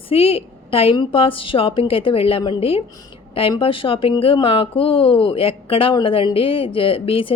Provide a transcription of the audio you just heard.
Time pass షాపింగ్కి అయితే వెళ్ళామండి. Time pass shopping మాకు ఎక్కడా ఉండదండి.